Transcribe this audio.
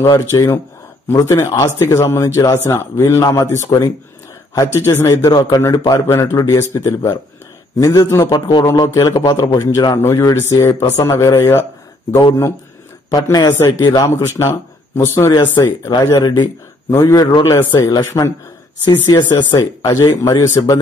బంగారు చైను, మృతుని ఆస్తికి సంబంధించి రాసిన వీలునామా తీసుకుని హత్య చేసిన ఇద్దరు అక్కడి నుండి పారిపోయినట్లు డీఎస్పీ తెలిపారు. నిందితులను పట్టుకోవడంలో కీలక పాత్ర పోషించిన Nuzvid CI Prasanna Veeraiah గౌడ్ను Patna SI T Ramakrishna, Musunuru SI Rajareddy, Nuzvid rural SI Lakshman, CCS SI Ajay మరియు సిబ్బంది.